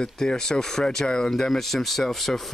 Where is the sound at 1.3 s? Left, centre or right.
Centre.